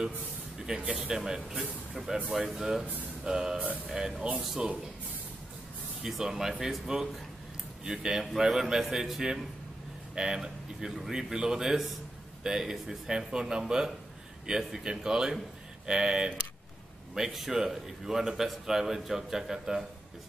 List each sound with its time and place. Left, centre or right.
0.7 s speech: centre
6.0 s speech: centre